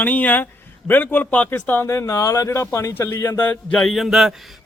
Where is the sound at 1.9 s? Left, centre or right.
Left.